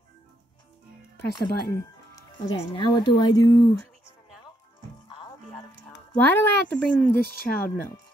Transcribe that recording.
Press the button. Okay, now what do I do? Why do I have to bring this child milk?